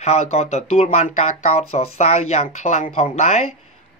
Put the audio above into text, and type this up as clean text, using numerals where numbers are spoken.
ហើយក៏ទទួលបានការកោតសរសើរយ៉ាងខ្លាំងផងដែរ។